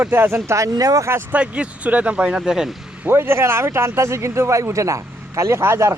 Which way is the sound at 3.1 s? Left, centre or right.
Right.